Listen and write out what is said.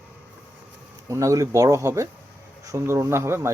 ওড়নাগুলি বড় হবে, সুন্দর ওড়না হবে।